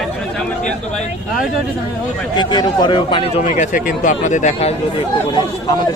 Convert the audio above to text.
কেকের উপরেও পানি জমে গেছে, কিন্তু আপনাদের দেখায় যদি একটু করে আমাদের।